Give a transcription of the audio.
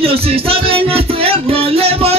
Ellos sí saben hacerlo, le voy.